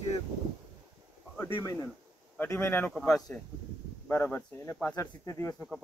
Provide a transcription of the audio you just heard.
2.5 મહિનાનો. 2.5 મહિનાનો કપાસ છે, બરાબર છે. એટલે 65-70 દિવસનો કપાસ.